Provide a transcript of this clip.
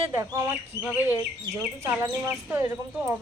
দেখো আমার কিভাবে, যেহেতু চালানি মাছ তো এরকম তো হবে।